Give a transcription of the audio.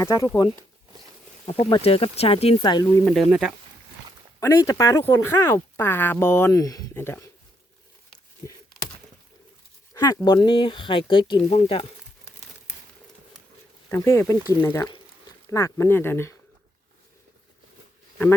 เจ้าทุกคน มาพบมาเจอกับชาจีนสายลุยเหมือนเดิมนะเจ้า วันนี้จะปาทุกคนเข้าป่าบอนนะเจ้า ฮากบอนนี่ใผเกยกิ๋นพ่องเจ้า ตางเพเปิ้นกิ๋นนะเจ้า รากมันเนี่ยเจ้านะ เอามา